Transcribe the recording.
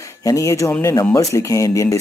यानी ये जो हमने नंबर्स लिखे हैं इंडियन।